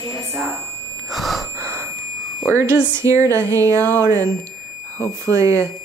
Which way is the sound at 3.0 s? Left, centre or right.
Right.